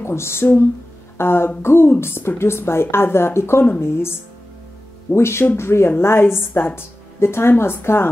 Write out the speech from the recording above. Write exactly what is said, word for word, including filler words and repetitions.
Consume uh, goods produced by other economies, we should realize that the time has come.